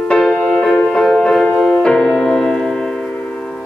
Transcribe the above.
(no speech)